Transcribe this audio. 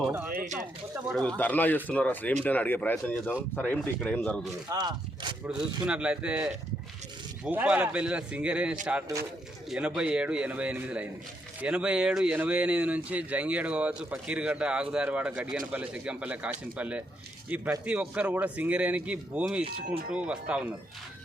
ఇక్కడ మీరు ధర్నా చేస్తున్నారు, అసలు ఏమిటని అడిగే ప్రయత్నం చేద్దాం. సార్, ఏమిటి ఇక్కడ ఏం జరుగుతుంది? ఇప్పుడు చూసుకున్నట్లయితే భూపాలపల్లిలో సింగరేణి స్టార్ట్ 87, 88లో అయింది. 87, 88 నుంచి జంగేడు కావచ్చు, పకీర్గడ్డ, ఆగుదారివాడ, గడిగనపల్లె, సిగ్గంపల్లె, కాసింపల్లె, ఈ ప్రతి ఒక్కరు కూడా సింగరేణికి భూమి ఇచ్చుకుంటూ వస్తూ ఉన్నారు.